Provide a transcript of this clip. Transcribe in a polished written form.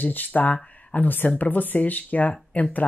A gente está anunciando para vocês que a entrada